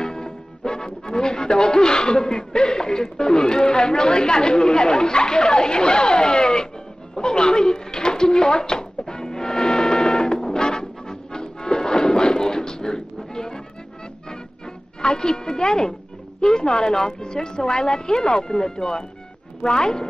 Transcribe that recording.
Don't move. I really got to see that. What's wrong? Captain York. I keep forgetting. He's not an officer, so I let him open the door. Right?